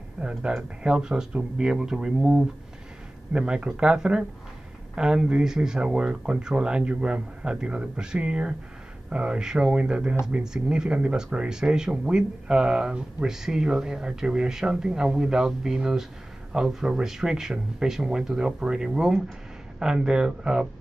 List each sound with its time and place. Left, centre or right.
0.2 s speech: centre